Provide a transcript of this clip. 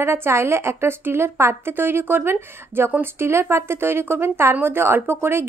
আপনারা চাইলে একটা স্টিলের পাত্রে তৈরি করবেন। যখন স্টিলের পাত্রে তৈরি করবেন তার মধ্যে অল্প করে